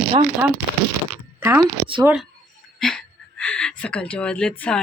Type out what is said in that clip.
थांब थांब थांब, सोड. सकाळचे वाजलेत.